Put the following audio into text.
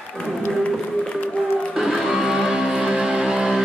(no speech)